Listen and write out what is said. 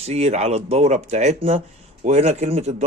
على الدورة بتاعتنا. وهنا كلمة الدورة.